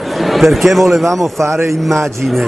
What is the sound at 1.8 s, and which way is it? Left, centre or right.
Speech, centre.